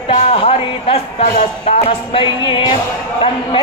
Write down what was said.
हरितस्तदस्तास्मै तन्मे।